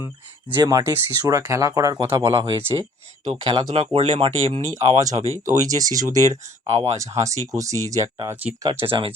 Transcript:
যে মাঠে শিশুরা খেলা করার কথা বলা হয়েছে, তো খেলাধুলা করলে মাঠে এমনি আওয়াজ হবে। তো ওই যে শিশুদের আওয়াজ, হাসি খুশি, যে একটা চিৎকার চেঁচামেচি।